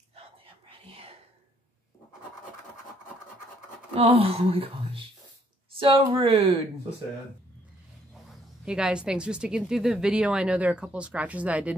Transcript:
I don't think I'm ready. Oh my gosh. So rude. So sad. Hey guys, thanks for sticking through the video. I know there are a couple scratches that I did